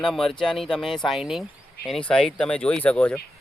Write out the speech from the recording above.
મરચાંની તમે શાઇનિંગ, એની સાઈઝ તમે જોઈ શકો છો.